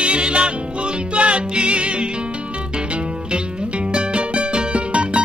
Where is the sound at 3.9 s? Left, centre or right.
Right.